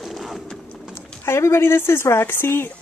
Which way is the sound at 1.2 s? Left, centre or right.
Left.